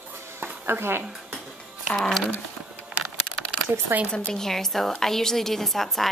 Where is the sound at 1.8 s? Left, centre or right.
Centre.